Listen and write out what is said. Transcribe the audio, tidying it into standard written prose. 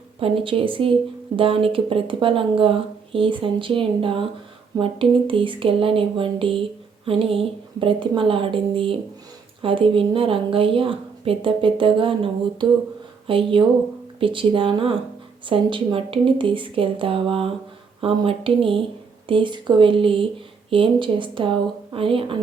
పనిచేసి దానికి ప్రతిఫలంగా ఈ సంచి నిండా మట్టిని తీసుకెళ్ళనివ్వండి అని బ్రతిమలాడింది. అది విన్న రంగయ్య పెద్ద పెద్దగా నవ్వుతూ, అయ్యో పిచ్చిదానా, సంచి మట్టిని తీసుకెళ్తావా? ఆ మట్టిని తీసుకువెళ్ళి ఏం చేస్తావు అని.